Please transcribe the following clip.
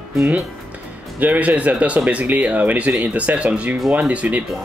Generation Interceptor, so basically when this unit intercepts on GB1, this unit